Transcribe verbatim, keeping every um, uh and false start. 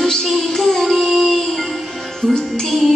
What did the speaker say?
കൗശികനേ.